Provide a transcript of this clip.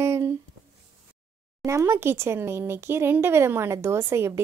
நம்ம கிச்சனில் இன்றைக்கி ரெண்டு விதமான தோசை எப்படி